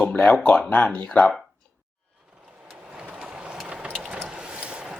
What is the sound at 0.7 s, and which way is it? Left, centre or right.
Speech, left.